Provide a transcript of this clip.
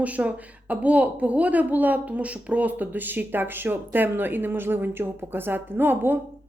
Що або погода була, тому що просто дощі так, що темно і неможливо нічого показати. Ну або.